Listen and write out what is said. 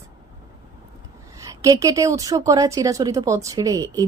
Cake কেটে উৎসব করা চিরাচরিত পথ ছেড়ে এই।